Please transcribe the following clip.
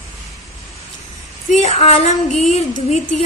फिर आलमगीर द्वितीय।